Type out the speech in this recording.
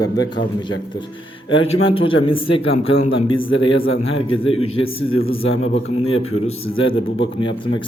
Kalmayacaktır. Ercüment Hocam Instagram kanalından bizlere yazan herkese ücretsiz yıldızname bakımını yapıyoruz. Sizler de bu bakımı yaptırmak